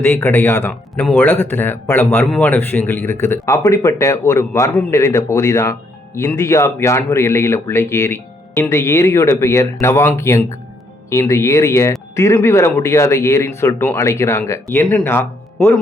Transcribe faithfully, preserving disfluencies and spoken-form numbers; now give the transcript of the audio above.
கிடையாதாம். நம்ம உலகத்துல பல மர்மமான விஷயங்கள் இருக்குது. அப்படிப்பட்ட ஒரு மர்மம் நிறைந்த பகுதி தான் இந்தியா மியான்மர் எல்லையில உள்ள ஏரி. இந்த ஏரியோட பெயர் நவாங்கியங். இந்த ஏரியை திரும்பி வர முடியாத ஏரின்னு சொல்லிட்டும் அழைக்கிறாங்க. என்னன்னா ஒரு